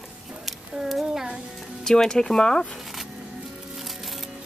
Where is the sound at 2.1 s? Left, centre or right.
Centre.